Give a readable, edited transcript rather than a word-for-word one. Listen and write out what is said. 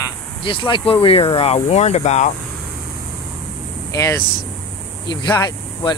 Just like what we were warned about, is you've got what